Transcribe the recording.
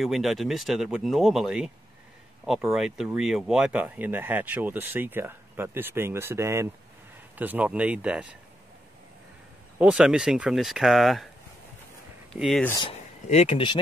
Window demister that would normally operate the rear wiper in the hatch or the Seeker, but this being the sedan does not need that. Also missing from this car is air conditioning.